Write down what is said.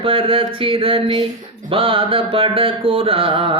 పరచిరని బాధపడకురా.